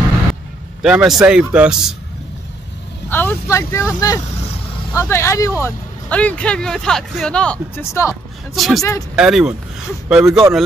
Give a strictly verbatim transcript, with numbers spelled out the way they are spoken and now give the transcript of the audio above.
Dema saved us. I was like doing this. I was like, anyone. I don't even care if you're a taxi or not. Just stop. And someone Just did. Anyone. But we got an